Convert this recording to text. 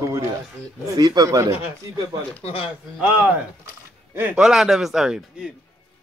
See pepper there. See pepper there. Alright. Hold on there, Mr. Reid.